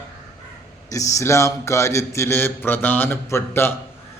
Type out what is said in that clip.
ഇസ്ലാം കാര്യത്തിലെ പ്രധാനപ്പെട്ട.